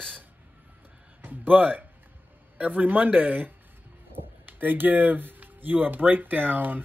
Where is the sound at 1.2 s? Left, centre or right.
Right.